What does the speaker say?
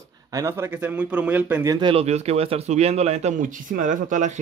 Ahí más para que estén muy pero muy al pendiente de los videos que voy a estar subiendo. La neta, muchísimas gracias a toda la gente.